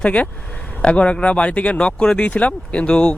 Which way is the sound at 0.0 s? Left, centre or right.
Left.